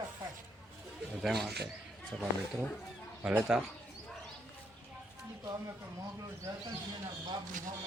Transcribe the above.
બધા માટે. ચલો મિત્રો, ભલે તાર.